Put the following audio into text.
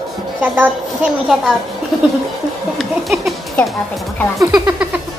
Shout out. Kasi mo shout out. Shout out ka makala.